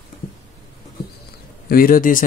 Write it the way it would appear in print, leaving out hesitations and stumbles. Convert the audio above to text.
વિરોધી.